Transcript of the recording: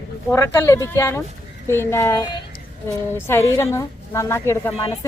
ഉറക്കം ലഭിക്കാനും പിന്നെ ശരീരം ഒന്ന് നന്നാക്കിയെടുക്കാൻ, മനസ്സിന്.